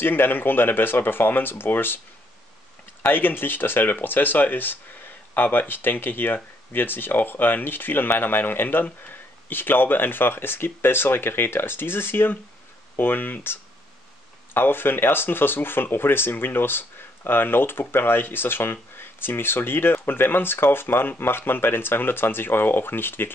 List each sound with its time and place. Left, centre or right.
0.0 s speech: left
3.1 s speech: left